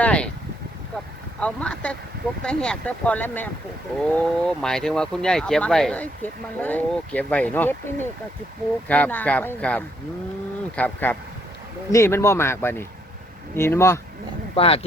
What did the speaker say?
าย ก็เอามาแต่กกแต่แหกแต่พ่อและแม่ปลูก โอ้หมายถึงว่าคุณยายเก็บไว้ เอามาเลยเก็บมาเลย โอ้เก็บไว้เนาะ เก็บปีนี้ก็สิปลูก ครับ ปีหน้า ครับ ไป ครับครับครับนี่มันบ่หมากบ่นี่ นี่มันบ่ แม่น ป้า